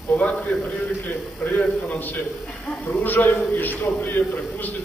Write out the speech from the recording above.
Ovakve prilike rijetko nam se pružaju i što prije prepustiti.